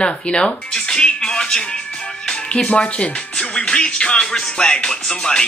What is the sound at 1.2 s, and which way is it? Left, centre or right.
Music, centre.